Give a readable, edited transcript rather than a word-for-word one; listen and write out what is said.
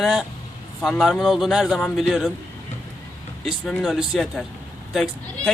Fanlarımın olduğunu her zaman biliyorum. İsmimin ölüsü yeter. Tek, tek.